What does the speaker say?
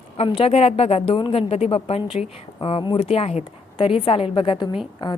आमच्या घरात बघा 2 गणपती बाप्पांची मूर्ती आहेत, तरी चालेल बघा तुम्ही.